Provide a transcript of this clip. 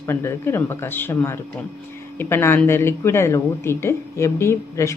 பண்ணுறதுக்கு ரொம்ப கஷ்டமாக இருக்கும். இப்போ நான் அந்த லிக்விடை அதில் ஊற்றிட்டு எப்படி ப்ரஷ்